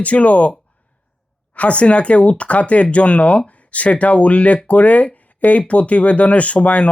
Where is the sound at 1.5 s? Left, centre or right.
Left.